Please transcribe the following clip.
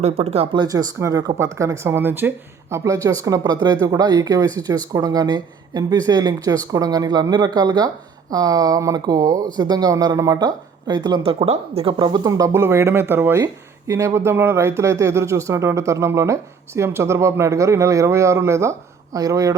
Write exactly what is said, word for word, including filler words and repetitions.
ఇప్పటికే అప్లై చేసుకున్నారు. ఈ యొక్క పథకానికి సంబంధించి అప్లై చేసుకున్న ప్రతి రైతు కూడా ఈకేవైసీ చేసుకోవడం కానీ, ఎన్పిసిఐ లింక్ చేసుకోవడం కానీ, ఇలా అన్ని రకాలుగా మనకు సిద్ధంగా ఉన్నారన్నమాట రైతులంతా కూడా. ఇక ప్రభుత్వం డబ్బులు వేయడమే తరువాయి. ఈ నేపథ్యంలోనే రైతులైతే ఎదురు చూస్తున్నటువంటి తరుణంలోనే సీఎం చంద్రబాబు నాయుడు గారు ఈ నెల ఇరవై ఆరు లేదా ఇరవై ఏడు.